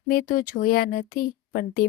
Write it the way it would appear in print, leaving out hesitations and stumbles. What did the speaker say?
મેં તો જોયા નથી, પણ તે.